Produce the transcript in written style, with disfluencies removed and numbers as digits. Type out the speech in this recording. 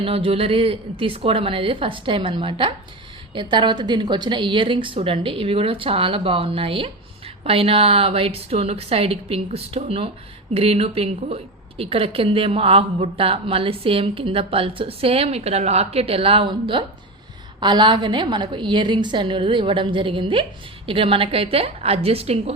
నేను జ్యువెలరీ తీసుకోవడం అనేది ఫస్ట్ టైం అనమాట. తర్వాత దీనికి వచ్చిన ఇయర్ రింగ్స్ చూడండి, ఇవి కూడా చాలా బాగున్నాయి. పైన వైట్ స్టోను, సైడ్కి pink stone, green pink, ఇక్కడ కిందేమో హాఫ్ బుట్ట, మళ్ళీ సేమ్ కింద పల్స్, సేమ్ ఇక్కడ లాకెట్ ఎలా ఉందో అలాగనే మనకు ఇయర్ రింగ్స్ అనేది ఇవ్వడం జరిగింది. ఇక్కడ మనకైతే అడ్జస్టింగ్.